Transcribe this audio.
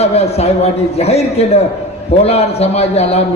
साहेबांनी जाहीर केलं, होलार समाजाला.